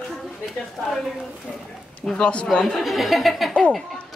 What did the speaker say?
You've lost one. Oh.